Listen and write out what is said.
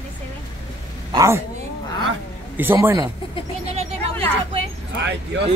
Ah. ¿Y son buenas? Ay, Dios.